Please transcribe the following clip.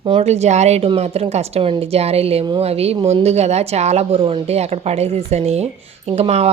మూటలు జారేయటం మాత్రం కష్టం అండి, జారేయలేము. అవి ముందు కదా చాలా బరువు ఉంటాయి, అక్కడ పడేసేసని. ఇంకా మా.